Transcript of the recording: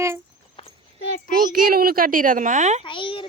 பூ கீழே உழு காட்டிடாதம்மா. டைகர்.